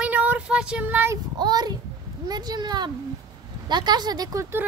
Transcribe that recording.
Mâine ori facem live, ori mergem la Casa de Cultură.